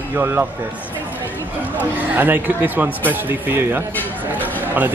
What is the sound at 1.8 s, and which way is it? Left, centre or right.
Speech, right.